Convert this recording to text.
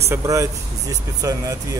Собрать здесь специальный отверстие.